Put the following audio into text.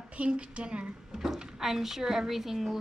Pink dinner. I'm sure everything will